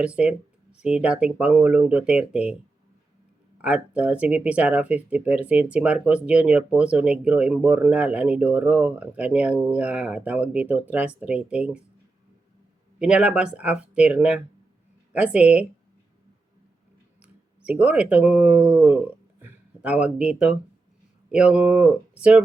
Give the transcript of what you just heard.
Si dating Pangulong Duterte. At si VP Sara 50%. Si Marcos Jr. Poso Negro Imbornal Anidoro ang kanyang tawag dito trust ratings. Pinalabas after na. Kasi siguro itong tawag dito, yung survey.